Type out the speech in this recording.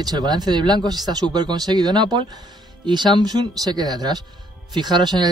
Hecho, el balance de blancos está súper conseguido en Apple y Samsung se queda atrás. Fijaros en el